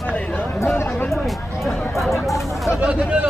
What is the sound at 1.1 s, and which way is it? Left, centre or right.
Chatter, centre.